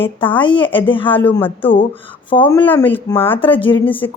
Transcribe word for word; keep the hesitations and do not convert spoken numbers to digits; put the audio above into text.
ತಾಯಿಯ ಎದೆಹಾಲು ಮತ್ತು ಫಾರ್ಮುಲಾ ಮಿಲ್ಕ್ ಮಾತ್ರ ಜೀರ್ಣಿಸಿಕೊಳ್ಳ.